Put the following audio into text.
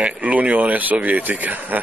L'Unione Sovietica.